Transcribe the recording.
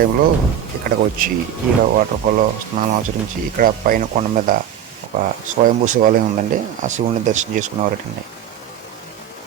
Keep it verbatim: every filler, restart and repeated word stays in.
టైంలో ఇక్కడికి వచ్చి ఈ వాటర్ ఫాల్లో స్నానం ఆచరించి ఇక్కడ పైన కొండ మీద ఒక స్వయంభూ శివాలయం ఉందండి. ఆ శివుని దర్శనం చేసుకునేవారటండి.